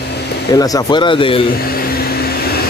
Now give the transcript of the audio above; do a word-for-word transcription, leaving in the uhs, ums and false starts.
En las afueras del,